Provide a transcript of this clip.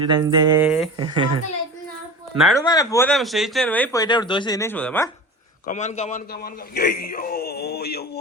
నడు మన పోదాం, స్టేషనరీ పోయి పోయేటప్పుడు దోశ తినేసి పోదామా? కమాన్ కమాన్ కమాన్. అయ్యో.